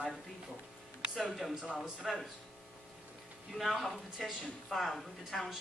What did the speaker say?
By the people, so don't allow us to vote. You now have a petition filed with the township.